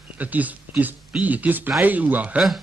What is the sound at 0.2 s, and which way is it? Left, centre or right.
Speech, right.